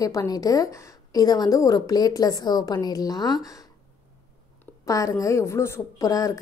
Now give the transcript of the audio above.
பண்ணிவிட்டு இதை வந்து ஒரு பிளேட்டில் சர்வ் பண்ணிடலாம். பாருங்கள் எவ்வளோ சூப்பராக இருக்குது.